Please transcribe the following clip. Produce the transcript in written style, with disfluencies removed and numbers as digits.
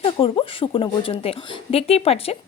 করব শুকনো পর্যন্ত। দেখতেই পাচ্ছেন।